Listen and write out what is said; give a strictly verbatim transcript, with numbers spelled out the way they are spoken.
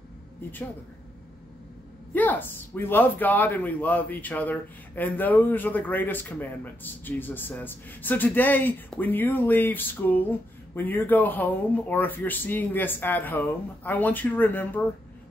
Each other. Yes, we love God and we love each other, and those are the greatest commandments, Jesus says. So today, when you leave school, when you go home, or if you're seeing this at home, I want you to remember